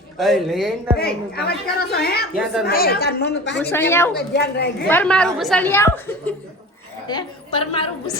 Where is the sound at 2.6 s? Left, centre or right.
Left.